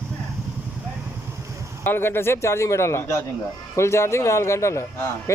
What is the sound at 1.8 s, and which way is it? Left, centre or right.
A man's voice, left.